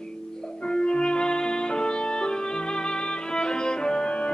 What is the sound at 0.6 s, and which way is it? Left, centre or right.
Music, left.